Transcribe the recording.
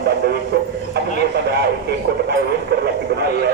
සම්බන්ධ වෙච්ච අපි මේ සඳහා එක එක් කොට අය වෙන් කරලා තිබෙනවා. ඒ.